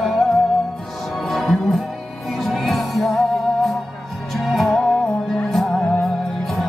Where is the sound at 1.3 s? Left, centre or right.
Centre.